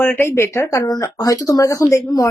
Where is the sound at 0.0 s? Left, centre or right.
Left.